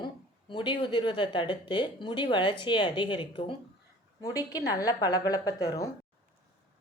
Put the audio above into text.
முடி உதிர்வதை தடுத்து முடி வளர்ச்சியை அதிகரிக்கும். முடிக்கு நல்ல பளபளப்பை தரும்.